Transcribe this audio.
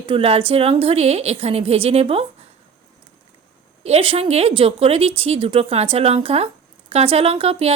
একটু লালচে রং ধরিয়ে এখানে ভেজে নেব। এর সঙ্গে যোগ করে দিচ্ছি দুটো কাঁচা লঙ্কা। কাঁচা লঙ্কা পেঁয়াজ।